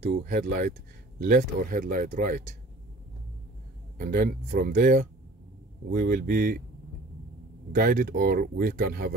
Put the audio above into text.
To headlight left or headlight right. And then from there we will be guided, or we can have.